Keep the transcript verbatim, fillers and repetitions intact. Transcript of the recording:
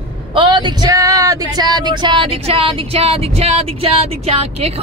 ओ दीक्षा दीक्षा दीक्षा दीक्षा दीक्षा दीक्षा दीक्षा दीक्षा के।